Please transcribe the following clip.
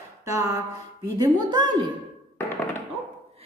Так, підемо далі. Оп.